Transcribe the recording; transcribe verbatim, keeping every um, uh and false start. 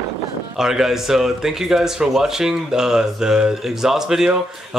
Alright guys, so thank you guys for watching uh, the exhaust video. I